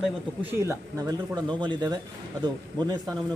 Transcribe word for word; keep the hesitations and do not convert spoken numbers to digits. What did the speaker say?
ಇವತ್ತು ಖುಷಿ ಇಲ್ಲ, ನಾವೆಲ್ಲರೂ ಕೂಡ ನೋವಲ್ಲಿದ್ದೇವೆ. ಅದು ಮೂರನೇ ಸ್ಥಾನವನ್ನು.